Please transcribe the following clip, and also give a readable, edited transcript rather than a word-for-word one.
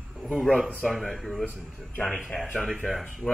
Who wrote the song that you were listening to? Johnny Cash. Johnny Cash.